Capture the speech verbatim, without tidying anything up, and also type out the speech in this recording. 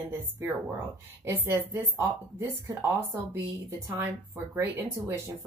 In the spirit world. It says this, this could also be the time for great intuition.